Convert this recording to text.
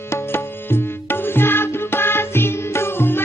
तुझ्या कृपा सिंधू.